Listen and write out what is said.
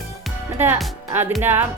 എന്നിട്ട് അതിന്റെ ആ